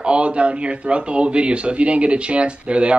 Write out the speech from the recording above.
All down here throughout the whole video. So if you didn't get a chance, there they are.